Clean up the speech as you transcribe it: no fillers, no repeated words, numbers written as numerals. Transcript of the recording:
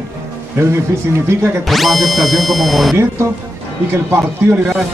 Eso significa que tenemos aceptación como movimiento y que el Partido Liberal.